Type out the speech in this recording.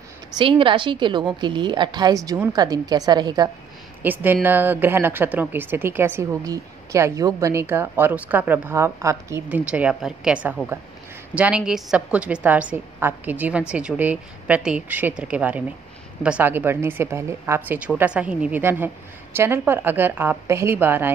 सिंह राशि के लोगों के लिए 28 जून का दिन कैसा रहेगा, इस दिन ग्रह नक्षत्रों की स्थिति कैसी होगी, क्या योग बनेगा और उसका प्रभाव आपकी दिनचर्या पर कैसा होगा, जानेंगे सब कुछ विस्तार से आपके जीवन से जुड़े प्रत्येक क्षेत्र के बारे में। बस आगे बढ़ने से पहले आपसे छोटा सा ही निवेदन है, चैनल पर अगर आप पहली बार आए।